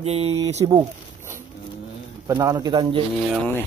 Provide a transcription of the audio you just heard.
Di Cebu. Panakano kita di. Ninang ni.